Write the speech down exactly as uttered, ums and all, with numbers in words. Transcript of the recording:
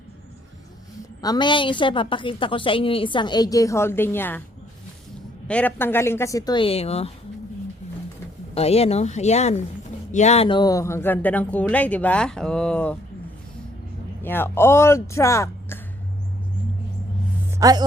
Mamaya yung isa, papakita ko sa inyo yung isang A J Holden niya. Hirap tanggalin kasi ito eh. Oh. Oh, ayan oh. Ayan. Yan oh. Ang ganda ng kulay, di ba? Oh. Yeah, old truck. Ay,